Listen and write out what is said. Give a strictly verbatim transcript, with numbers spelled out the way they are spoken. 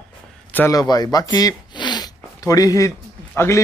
चलो भाई, बाकी थोड़ी ही अगली।